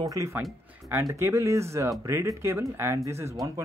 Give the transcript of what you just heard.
Totally fine. And the cable is braided cable, and this is 1.